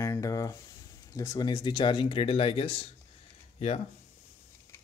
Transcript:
And this one is the charging cradle, I guess. Yeah.